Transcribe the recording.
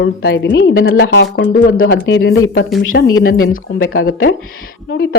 ಇದ್ದೀನಿ. ಇದನ್ನೆಲ್ಲ ಹಾಕೊಂಡು ಒಂದು 15ರಿಂದ 20 ನಿಮಿಷ ನೀರಿನಲ್ಲಿ ನೆನೆಸ್ಕೊಬೇಕಾಗುತ್ತೆ. ನೋಡಿ.